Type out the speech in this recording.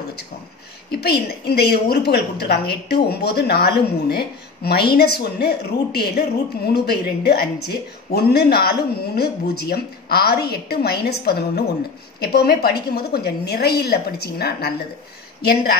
வச்சுக்கோங்க. இப்போ இந்த உறுப்புகள் கொடுத்துருக்காங்க. 8 9 4 3 -1 √7 √3/2 5 1 4 3 0 6 8 -11 1. எப்போவுமே படிக்கும்போது கொஞ்சம் நிறையில்ல படிச்சீங்கன்னா நல்லது. என்ற.